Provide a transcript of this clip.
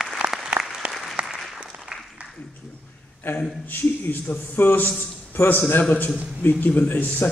Thank you. And she is the first person ever to be given a